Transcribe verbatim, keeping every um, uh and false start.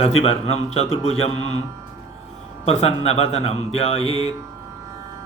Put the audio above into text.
சசிவர்ணம் சதுர்புஜம் பிரசன்னவதனம் தியாயேத்.